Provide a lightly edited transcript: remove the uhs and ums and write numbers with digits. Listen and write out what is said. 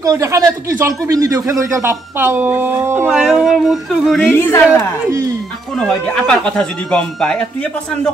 দেখা নাই কি জলকবি নিদেউখে লৈ গ'ল বাপ্পা অ। মোৰ মূৰটো ঘূৰি। আকৌ নহয় দে, আপাৰ কথা যদি গম পায় তুয়ে পচন্দ।